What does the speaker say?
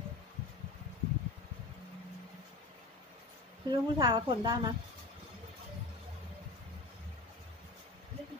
คิดว่าผู้ชายเขาทนได้ไหม?